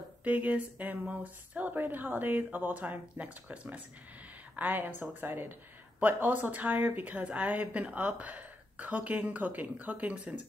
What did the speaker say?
Biggest and most celebrated holidays of all time next to Christmas. I am so excited, but also tired because I have been up cooking, cooking, cooking since